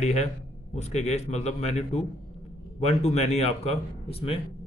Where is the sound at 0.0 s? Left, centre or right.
Left.